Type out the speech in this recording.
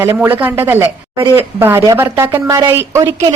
മോള് കണ്ടതല്ലേ, അവര് ഭാര്യ ഭർത്താക്കന്മാരായി ഒരിക്കലും.